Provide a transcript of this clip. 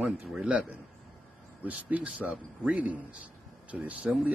1 through 11, which speaks of greetings to the assembly.